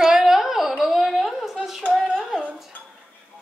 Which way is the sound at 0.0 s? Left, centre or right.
Centre.